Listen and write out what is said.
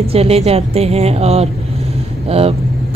चले जाते हैं और।